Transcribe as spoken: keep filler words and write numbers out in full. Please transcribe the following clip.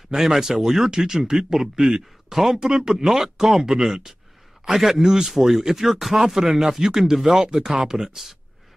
Now you might say, well, you're teaching people to be confident but not competent. I got news for you. If you're confident enough, you can develop the competence.